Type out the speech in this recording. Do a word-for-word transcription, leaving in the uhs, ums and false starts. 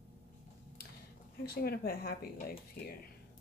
I'm actually gonna put happy life here.